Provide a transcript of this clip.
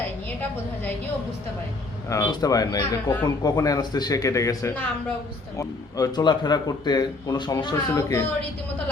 যায়নি, এটা বোঝা যায়নি, ও বুঝতে পারেনি। বুঝতে পারেন নাই যে কখন কখন অ্যানাস্থেসিয়া কেটে গেছে? না, আমরাও বুঝতে পারিনি। চলাফেরা করতে কোনো সমস্যা হয়েছিল কি? রীতিমতো।